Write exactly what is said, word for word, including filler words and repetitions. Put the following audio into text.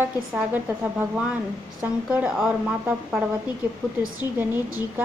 के सागर तथा भगवान शंकर और माता पार्वती के पुत्र श्री गणेश जी का।